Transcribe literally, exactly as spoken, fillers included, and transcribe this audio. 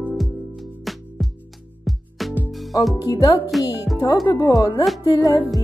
Okidoki, to by było na tyle.